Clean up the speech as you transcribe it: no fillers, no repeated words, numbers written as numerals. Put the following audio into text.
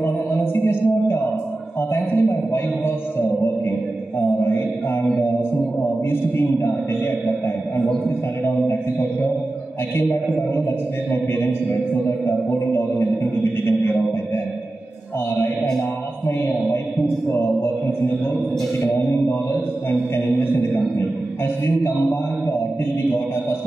On a serious note, thankfully my wife was working, right? And so we used to be in Delhi at that time. And once we started on TaxiForSure, I came back to Bangalore. That's where my parents were, so that boarding, lodging, everything will be taken care of by them. Right, and I asked my wife to work in Singapore so that she can earn in dollars and can invest in the company. And she didn't come back till we got our first